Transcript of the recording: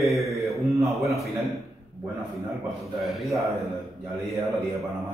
Una buena final, bastante aguerrida. Ya le dije a la Liga de Panamá.